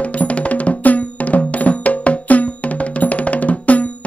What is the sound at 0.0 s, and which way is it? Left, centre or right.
Music, left.